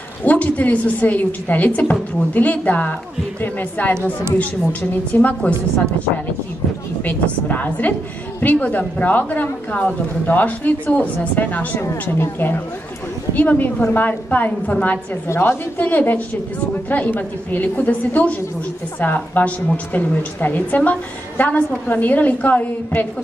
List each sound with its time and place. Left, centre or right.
0.2 s a woman's voice: left
5.1 s a woman's voice: left
7.1 s a woman's voice: left
15.2 s speech: left
15.8 s a woman's voice: left